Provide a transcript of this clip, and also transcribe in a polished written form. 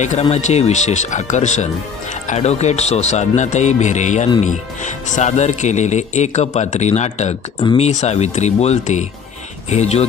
कार्यक्रमाचे विशेष आकर्षण ॲडव्होकेट सौ साधनाताई भेरे यांनी सादर केलेले एकपात्री नाटक मी सावित्री बोलते हे.